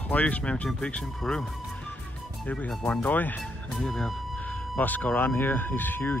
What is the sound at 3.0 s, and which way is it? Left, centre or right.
Speech, left.